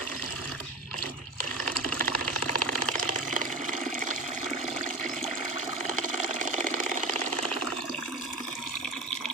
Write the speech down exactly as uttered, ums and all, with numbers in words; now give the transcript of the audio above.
(no speech)